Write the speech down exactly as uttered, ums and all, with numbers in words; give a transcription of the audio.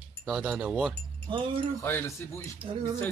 Daha da ne var? Hayırlısı bu iş.